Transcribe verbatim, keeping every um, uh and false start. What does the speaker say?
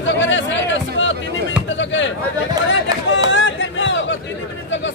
Side ଆସିବ ତିନି minute ଜଗେ। ତିନି ମିନିଟ୍।